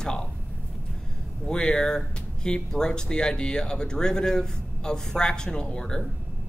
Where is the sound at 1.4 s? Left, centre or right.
Centre.